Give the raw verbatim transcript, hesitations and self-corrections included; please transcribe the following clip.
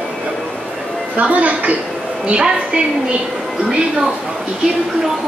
まもなくにばん線に上野池袋。